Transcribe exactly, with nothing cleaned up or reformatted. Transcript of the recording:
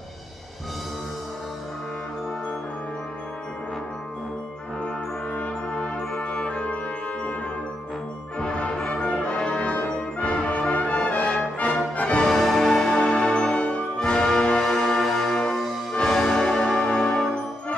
(no speech)